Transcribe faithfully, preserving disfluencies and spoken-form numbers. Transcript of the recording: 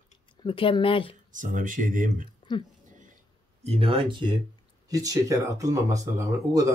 Mükemmel. Sana bir şey diyeyim mi? Hı. İnan ki hiç şeker atılmamasına rağmen o kadar.